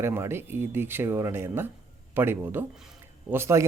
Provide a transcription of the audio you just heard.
ಮಾಡಿ ಈ ದೀಕ್ಷೆ ವಿವರಣೆಯನ್ನು ಪಡಿಬೋದು. ಹೊಸದಾಗಿ.